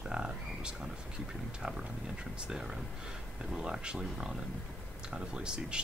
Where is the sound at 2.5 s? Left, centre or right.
Centre.